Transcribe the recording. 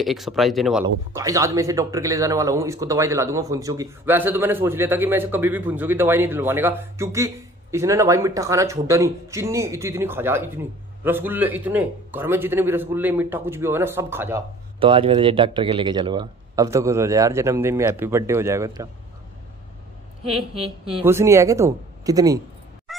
एक सरप्राइज देने वाला हूँ गाइस। आज मैं इसे डॉक्टर के लिए जाने वाला हूँ, इसको दवाई दिला दूंगा फुंसियों की। वैसे तो मैंने सोच लिया था कि मैं इसे कभी भी फुंसियों की दवाई नहीं दिलवाने का, क्योंकि इसने ना भाई मीठा खाना छोड़ा नहीं, चीनी इतनी इतनी खा जा, इतनी रसगुल्ले इतने, घर में जितने भी रसगुल्ले मीठा कुछ भी हो ना सब खा जा। तो आज मैं तुझे डॉक्टर के लेके चलूंगा। अब तो खुश हो जाए यार, जन्मदिन में हैप्पी बर्थडे हो जाएगा तेरा। खुश नहीं है क्या तू? कितनी?